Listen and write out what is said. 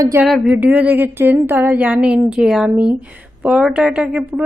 যারা ভিডিও দেখেছেন তারা জানেন যে আমি পরোটাটাকে পুরো